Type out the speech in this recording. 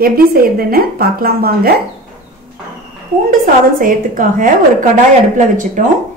எப்படி செய்யறதுன்னு பார்க்கலாம் வாங்க. பூண்டு சாதம் செய்யறதுக்காக ஒரு கடாய் அடுப்பில் வச்சுட்டோம்.